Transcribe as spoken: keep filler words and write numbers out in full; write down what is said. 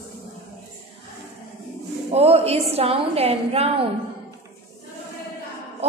O is round and round.